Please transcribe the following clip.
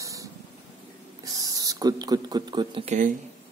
It's good, good, good, good. Okay.